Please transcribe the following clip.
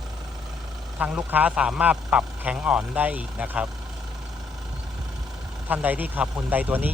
ทางลูกค้าสามารถปรับแข็งอ่อนได้อีกนะครับ ท่านใดที่ขับฮุนไดตัวนี้